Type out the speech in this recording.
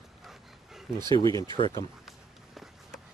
We'll see if we can trick them.